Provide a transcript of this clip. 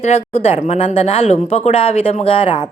ధర్మనందన లుంపకుడా విధముగా.